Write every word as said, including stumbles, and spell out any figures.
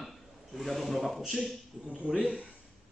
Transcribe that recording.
Je vais d'abord me rapprocher, le contrôler.